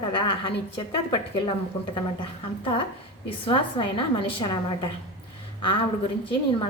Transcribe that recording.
కదా అని ఇచ్చేస్తే అది పట్టుకెళ్ళి అమ్ముకుంటుంది అన్నమాట. అంత విశ్వాసమైన మనిషి అన్నమాట. ఆవిడ గురించి నేను.